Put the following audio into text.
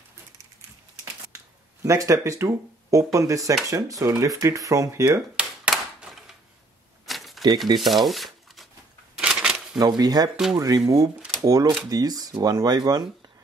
Next step is to open this section. So lift it from here, take this out. Now we have to remove all of these one by one.